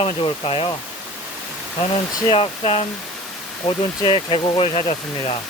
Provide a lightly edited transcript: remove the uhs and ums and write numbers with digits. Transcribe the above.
하면 좋을까요? 저는 치악산 고둔재 계곡을 찾았습니다.